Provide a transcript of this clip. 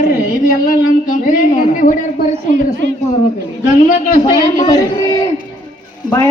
ಇದೆಲ್ಲ ನಮ್ಮ ಕಂಪ್ನಿ. ಎಣ್ಣೆ ಹೊಡ್ಯಾರ ಬರೀ ಕುಂದ್ರಿ, ಸುಮ್ ಕುಂದ್ರಬೇಕ್ರಿ. ಗಂಡು ಮಕ್ಕಳು ಅಷ್ಟೇ ಎಲ್ಲಿ ಬರ್ರಿ. ಬಾಯ.